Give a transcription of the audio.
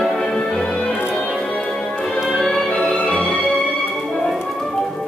(no speech)